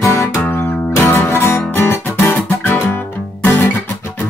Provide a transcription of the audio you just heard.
(no speech)